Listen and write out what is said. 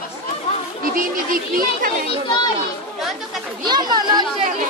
I bimbi di quinta vengono qua. Io non ho.